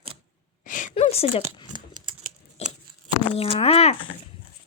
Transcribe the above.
Ну, сойдет. Я.